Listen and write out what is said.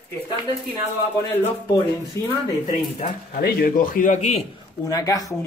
Están destinados a ponerlos por encima de 30, ¿vale? Yo he cogido aquí una caja, un